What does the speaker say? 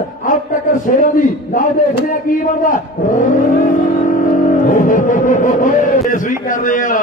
آہ ٹکر شیراں دی، لو دیکھدے آ کی بندا۔ اس وی کر رہے آ۔